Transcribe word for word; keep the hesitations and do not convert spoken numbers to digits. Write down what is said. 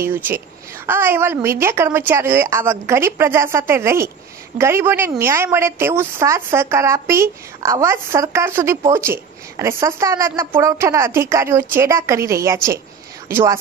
રહ્યું છે. આ અહેવાલ મીડિયા કર્મચારીઓએ આવા ગરીબ પ્રજા સાથે રહી ગરીબોને ન્યાય મળે તેવું સાથ સહકાર આપી અવાજ સરકાર સુધી પહોંચે અને સસ્તા અનાજના પુરવઠાના અધિકારીઓ ચેડા કરી રહ્યા છે. જો આ